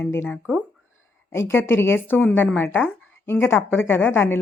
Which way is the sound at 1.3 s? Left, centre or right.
Left.